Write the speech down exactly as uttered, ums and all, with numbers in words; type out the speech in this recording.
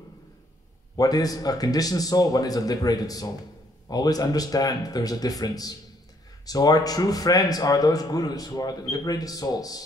What is a conditioned soul? What is a liberated soul? Always understand there's a difference. So our true friends are those gurus who are the liberated souls.